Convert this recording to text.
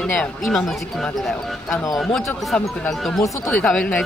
ね、今の時期までだよ。もうちょっと寒くなるともう外で食べれない。